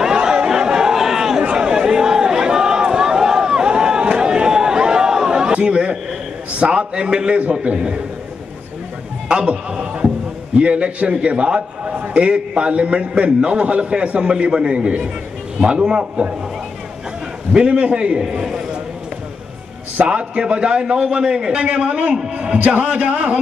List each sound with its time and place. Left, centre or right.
0.0 s a sound: centre
1.4 s a sound: right
5.5 s chatter: right
6.6 s a man's voice: right
9.3 s a man's voice: right
17.5 s a man's voice: right
20.1 s a man's voice: right